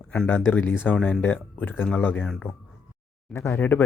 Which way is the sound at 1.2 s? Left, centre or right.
Left.